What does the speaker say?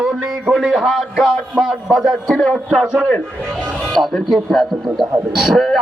গলি গলি, হাট ঘাট, মাঠ বাজার চিনে হচ্ছে আসলে তাদেরকে প্রাধান্য দেওয়া হবে। সে।